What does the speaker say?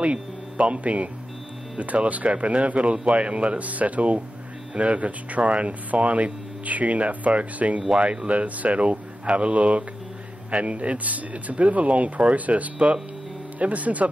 Bumping the telescope, and then I've got to wait and let it settle, and then I've got to try and finally tune that focusing, wait, let it settle, have a look, and it's a bit of a long process. But ever since I've